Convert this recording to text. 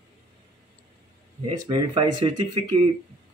Yes, verify certificate.